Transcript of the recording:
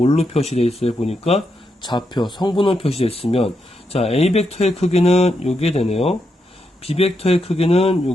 뭘로 표시되어 있어요? 보니까 좌표, 성분으로 표시되어 있으면, 자, A 벡터의 크기는 요게 되네요. B 벡터의 크기는.